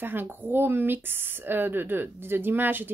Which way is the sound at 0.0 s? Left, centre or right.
Right.